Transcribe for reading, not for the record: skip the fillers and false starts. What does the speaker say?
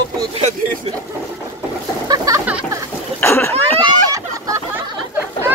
Puta din.